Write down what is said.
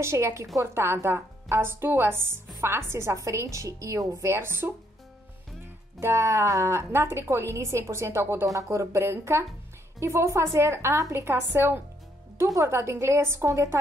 Deixei aqui cortada as duas faces, a frente e o verso, na tricoline 100% algodão na cor branca. E vou fazer a aplicação do bordado inglês com detalhe.